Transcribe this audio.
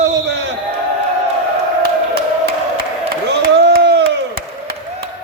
Bravo be! Bravo!